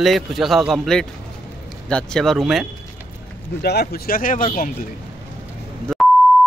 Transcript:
ফুচকা খাওয়া কমপ্লিট, যাচ্ছে এবার রুমে। 2 টাকার ফুচকা খেয়ে এবার কমপ্লিট।